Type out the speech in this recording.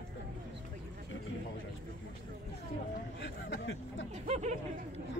Apologize profusely.